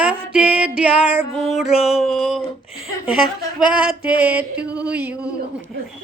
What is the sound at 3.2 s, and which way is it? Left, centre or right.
Speech, centre.